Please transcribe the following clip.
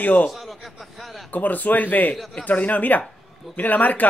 Cómo resuelve. Extraordinario. Mira, mira la marca.